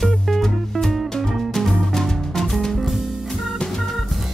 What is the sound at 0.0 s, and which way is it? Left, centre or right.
Music, centre.